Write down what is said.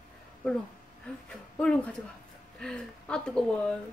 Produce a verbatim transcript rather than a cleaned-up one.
얼른, 얼른 가져가. 아, 뜨거워.